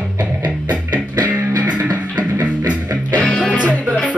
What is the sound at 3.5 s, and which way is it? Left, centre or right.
Music, right.